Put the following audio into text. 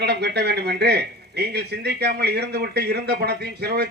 கட்ட வேண்டும் என்று நீங்கள் சிந்திக்காமல் இருந்துவிட்டு இருந்த பணத்தையும் செலவழித்து.